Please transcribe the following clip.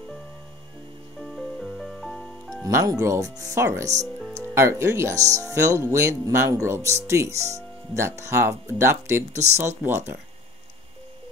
Mangrove forests are areas filled with mangrove trees that have adapted to salt water.